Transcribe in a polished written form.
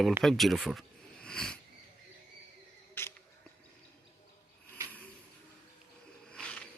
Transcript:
5504।